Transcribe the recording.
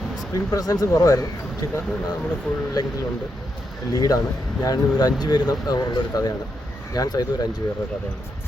Screen presence കുറവായിരുന്നു. പക്ഷേ ഇതിനകത്ത് നമ്മൾ ഫുൾ ലെങ്തിലുണ്ട്, ലീഡാണ്. ഞാൻ ഒരു 5 പേര് ഉള്ളൊരു കഥയാണ്. ഞാൻ സഹിതം ഒരു 5 പേരുടെ കഥയാണ്.